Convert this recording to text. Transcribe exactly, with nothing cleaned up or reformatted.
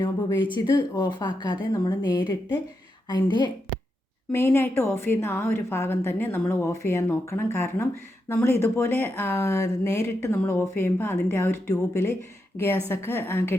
Knob ഉപയോഗിച്ച് ഇത് ഓഫാക്കാതെ നമ്മൾ നേരിട്ട് അതിന്റെ മെയിനായിട്ട് ഓഫ് ചെയ്യുന്ന ആ ഒരു ഭാഗം തന്നെ നമ്മൾ ഓഫ് ചെയ്യാൻ നോക്കണം. കാരണം നമ്മൾ ഇതുപോലെ നേരിട്ട് നമ്മൾ ഓഫ് ചെയ്യുമ്പോൾ അതിന്റെ ആ ഒരു ട്യൂബിൽ ഗ്യാസൊക്കെ.